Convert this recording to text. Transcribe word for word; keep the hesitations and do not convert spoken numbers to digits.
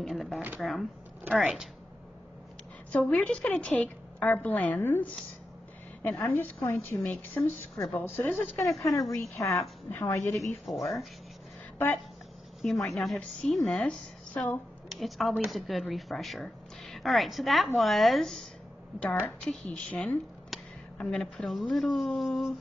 In the background. All right, so we're just gonna take our blends and I'm just going to make some scribbles. So this is gonna kind of recap how I did it before, but you might not have seen this, so it's always a good refresher. All right, so that was Dark Tahitian. I'm gonna put a little